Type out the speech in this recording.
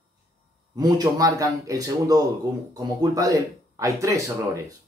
Muchos marcan el segundo gol como culpa de él. Hay tres errores.